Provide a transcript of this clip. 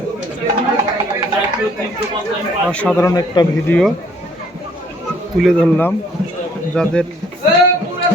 অসাধারণ একটা ভিডিও তুলে ধরলাম। যাদের।